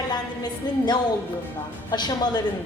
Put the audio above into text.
Değerlendirmesinin ne olduğundan, aşamalarından,